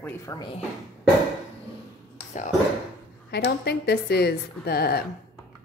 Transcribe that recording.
For me. So I don't think this is the